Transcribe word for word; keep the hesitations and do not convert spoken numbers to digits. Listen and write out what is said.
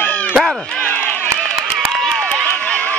Got her.